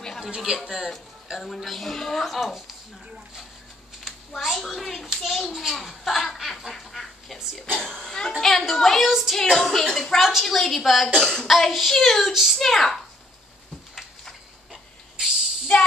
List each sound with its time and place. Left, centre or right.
0.7 s a woman's voice: centre
4.1 s a sound: centre
4.5 s a woman's voice: centre
7.7 s a woman's voice: centre
9.0 s speech: centre
9.3 s a woman's voice: centre
14.7 s hiss: centre
15.7 s music: left